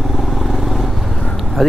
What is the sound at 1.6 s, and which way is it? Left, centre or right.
Speech, centre.